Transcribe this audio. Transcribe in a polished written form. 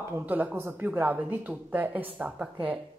Appunto, la cosa più grave di tutte è stata che